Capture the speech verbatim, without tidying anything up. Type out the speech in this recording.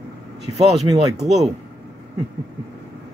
She follows me like glue.